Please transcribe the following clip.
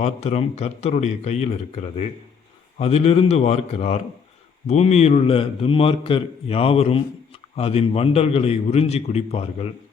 பாத்திரம் கர்த்தருடைய கையில் இருக்கிறது, அதிலிருந்து வார்க்கிறார். பூமியிலுள்ள துன்மார்க்கர் யாவரும் அதன் வண்டல்களை உறிஞ்சி குடிப்பார்கள்.